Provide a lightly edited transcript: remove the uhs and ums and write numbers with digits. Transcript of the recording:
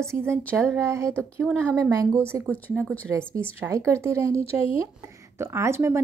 Season चल रहा है तो क्यों ना हमें मैंगो से कुछ ना कुछ रेसिपीज़ ट्राई करते रहनी चाहिए। तो आज मैं